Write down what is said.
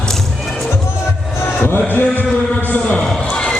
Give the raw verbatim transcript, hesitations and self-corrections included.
Поддерживаем боксеров.